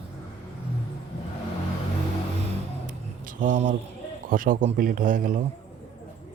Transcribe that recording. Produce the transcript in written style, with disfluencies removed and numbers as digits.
তো আমার ঘষাও কমপ্লিট হয়ে গেল।